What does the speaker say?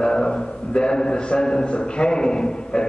Then the descendants of Cain had